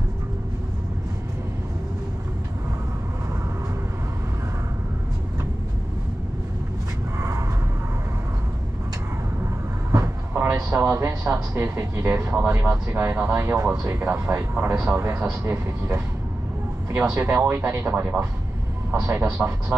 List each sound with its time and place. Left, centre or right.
7.2 s a sound: right
9.4 s vehicle: right
10.8 s speech: right
12.9 s speech: centre
17.0 s speech: right